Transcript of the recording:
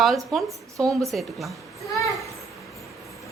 1/4 spoon சோம்பு சேர்த்துக்கலாம்.